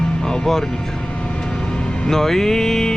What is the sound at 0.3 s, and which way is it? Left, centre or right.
Music, centre.